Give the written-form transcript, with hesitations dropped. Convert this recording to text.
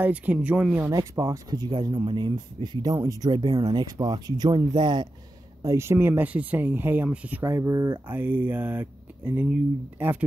Guys can join me on Xbox, because you guys know my name. If you don't, it's DreadBaron on Xbox. You join that. You send me a message saying, hey, I'm a subscriber. And then you, after